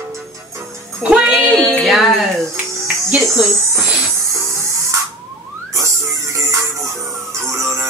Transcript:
Queen! Yes. Get it, Queen.